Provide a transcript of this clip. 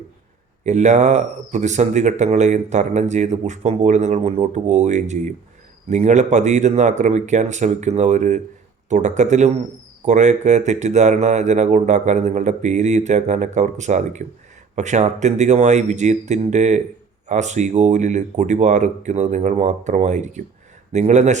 എല്ലാ പ്രതിസന്ധി ഘട്ടങ്ങളെയും തരണം ചെയ്ത് പുഷ്പം പോലെ നിങ്ങൾ മുന്നോട്ട് പോവുകയും ചെയ്യും. നിങ്ങളെ പതിയിരുന്ന് ആക്രമിക്കാൻ ശ്രമിക്കുന്നവർ തുടക്കത്തിലും കുറേയൊക്കെ തെറ്റിദ്ധാരണ ജനകം ഉണ്ടാക്കാനും നിങ്ങളുടെ പേര് ചീത്തയാക്കാനൊക്കെ അവർക്ക് സാധിക്കും. പക്ഷെ ആത്യന്തികമായി വിജയത്തിന്റെ ആ ശ്രീകോവിലിൽ കൊടി പാറിക്കുന്നത് നിങ്ങൾ മാത്രമായിരിക്കും. നിങ്ങളെ.